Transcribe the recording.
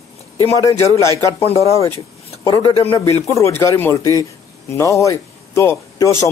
એ માટે જરૂરી લાયકાત પણ ધરાવે છે, પરંતુ તેમને બિલકુલ રોજગારી મળતી ન હોય તો તેઓ.